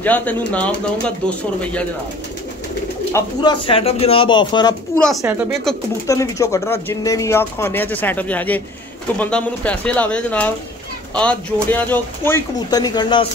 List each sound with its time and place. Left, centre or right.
0.0 s speech: centre
3.1 s speech: centre
4.9 s speech: centre
6.0 s speech: centre